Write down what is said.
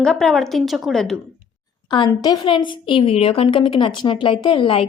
ప్రవర్తించకూడదు. అంతే ఫ్రెండ్స్, ఈ వీడియో కనుక మీకు నచ్చినట్లయితే లైక్.